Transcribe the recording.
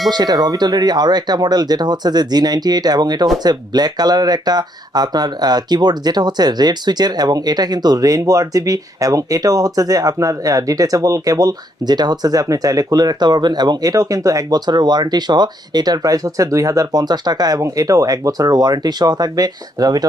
সেটা রবিটলেরই আরও একটা মডেল, যেটা হচ্ছে যে G98, এবং এটা হচ্ছে ব্ল্যাক কালারের একটা আপনার কিবোর্ড, যেটা হচ্ছে রেড সুইচের, এবং এটা কিন্তু রেইনবো RGB, এবং এটাও হচ্ছে যে আপনার ডিটেচেবল কেবল, যেটা হচ্ছে যে আপনি চাইলে খুলে রাখতে পারবেন, এবং এটাও কিন্তু 1 বছরের ওয়ারেন্টি সহ। এটার প্রাইস হচ্ছে 2050 টাকা এবং এটাও 1 বছরের ওয়ারেন্টি সহ থাকবে রবিটল।